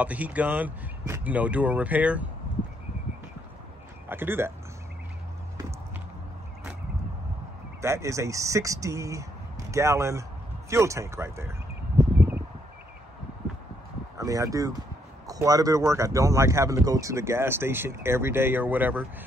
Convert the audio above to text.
The heat gun, you know, do a repair. I can do that. That is a 60-gallon fuel tank right there. I mean, I do quite a bit of work. I don't like having to go to the gas station every day or whatever.